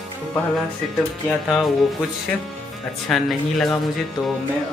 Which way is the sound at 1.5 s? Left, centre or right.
Centre.